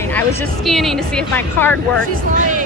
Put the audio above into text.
I was just scanning to see if my card works. She's lying.